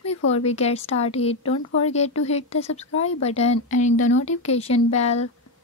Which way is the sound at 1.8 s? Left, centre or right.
Centre.